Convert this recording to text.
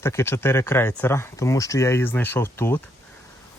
Таки 4 крейцера, тому що я її знайшов тут.